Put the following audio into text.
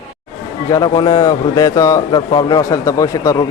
ज्याला कोण हृदयाचा जर प्रॉब्लेम असेल तर बघू शकता.